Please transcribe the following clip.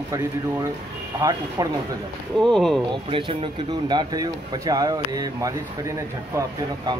કરી દીધું, હાથ ઉપર નહોતો જતો. ઓહો. ઓપરેશનનું કીધું, ના થયું. પછી આવ્યો, એ માલિશ કરીને ઝટકો આપીને કામ.